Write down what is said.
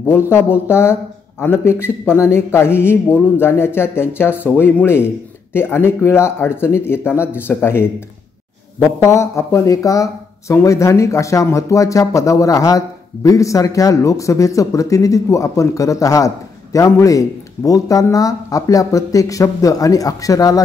बोलता बोलता अनपेक्षितपणाने काहीही बोलून जाण्याच्या त्यांच्या सवयीमुळे ते अनेक वेळा अडचणीत येताना दिसत आहेत. बाप्पा, आपण एका संवैधानिक अशा महत्त्वाच्या पदावर आहात. बीडसारख्या लोकसभेचं प्रतिनिधित्व आपण करत आहात. त्यामुळे बोलताना आपल्या प्रत्येक शब्द आणि अक्षराला.